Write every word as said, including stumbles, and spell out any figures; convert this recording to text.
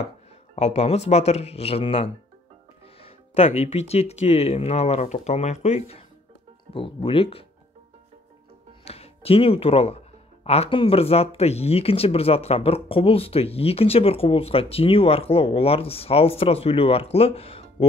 Алпамыс батыр жырынан. Так, эпитетке, мыналарға тоқталмай ақ қояйық, бұл бөлек. Теңеу туралы. Ақын бір затты екінші бір затқа, бір құбылысты екінші бір құбылысқа теңеу арқылы, оларды салыстыра сөйлеу арқылы.